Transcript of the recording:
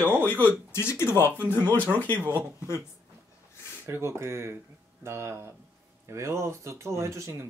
이거 뒤집기도 바쁜데 뭘 저렇게 입어. 그리고 그 나 웨어하우스 투어 해주시는.